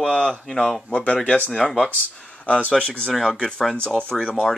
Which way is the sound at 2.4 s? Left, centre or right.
Left.